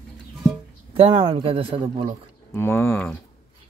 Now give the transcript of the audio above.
Te n-am kada sa do polok. Mam.